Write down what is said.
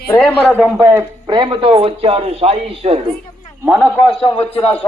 ప్రేమరథంపై ప్రేమతో వచ్చారు సాయీశ్వరుడు. మన కోసం వచ్చిన.